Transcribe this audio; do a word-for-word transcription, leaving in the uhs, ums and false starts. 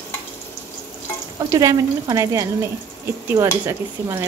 अब त्यो रामेन पनि खनाइदिइहाल्नु नि, यति गरिसकेपछि मलाई।